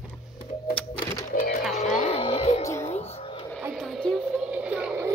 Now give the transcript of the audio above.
Haha, look at guys. I got you free.